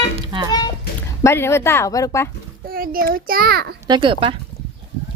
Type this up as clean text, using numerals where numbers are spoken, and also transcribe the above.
ไปเดี๋ยวไปต้าออกไปลูกไป เดี๋ยวจ้า จะเกิดปะ